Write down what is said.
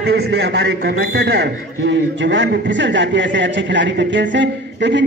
इसलिए हमारे कमेंटेटर की जुबान भी फिसल जाती है ऐसे अच्छे खिलाड़ी के खेल से, लेकिन।